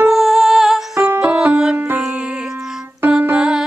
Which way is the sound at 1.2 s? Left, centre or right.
Right.